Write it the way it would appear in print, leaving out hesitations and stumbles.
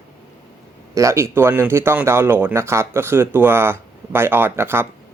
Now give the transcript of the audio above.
แล้วอีกตัวหนึ่งที่ต้องดาวน์โหลดนะครับ ก็คือตัว BIOS นะครับ